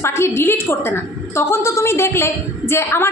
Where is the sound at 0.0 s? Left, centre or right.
Left.